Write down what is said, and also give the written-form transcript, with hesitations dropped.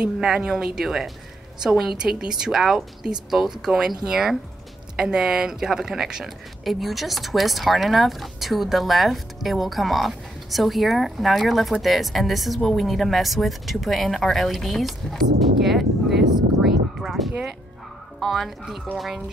Manually do it. So when you take these two out, these both go in here, and then you have a connection. If you just twist hard enough to the left, it will come off. So here, now you're left with this, and this is what we need to mess with to put in our LEDs. Get this green bracket on the orange.